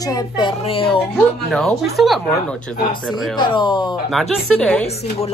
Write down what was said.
De perreo. No, we still got more noches de Sí, perreo. Pero Not just today. Singular.